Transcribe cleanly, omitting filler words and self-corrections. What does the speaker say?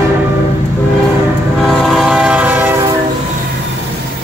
(no speech)